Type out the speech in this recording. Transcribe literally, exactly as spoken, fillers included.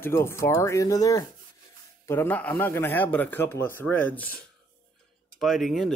To go far into there, but I'm not I'm not gonna have but a couple of threads biting into.